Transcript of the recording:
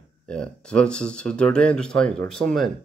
Yeah. So they're dangerous times, or some men.